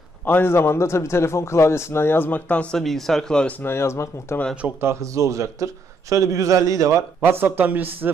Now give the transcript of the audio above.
Aynı zamanda tabii telefon klavyesinden yazmaktansa bilgisayar klavyesinden yazmak muhtemelen çok daha hızlı olacaktır. Şöyle bir güzelliği de var. WhatsApp'tan birisi size